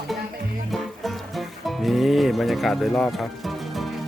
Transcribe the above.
นี่บรรยากาศโดยรอบครับ